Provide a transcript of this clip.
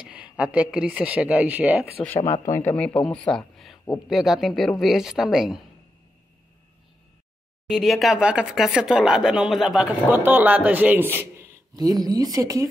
Até Crícia chegar e Jefferson chamar Tony também para almoçar. Vou pegar tempero verde também. Queria que a vaca ficasse atolada não, mas a vaca ficou atolada, gente. Delícia, que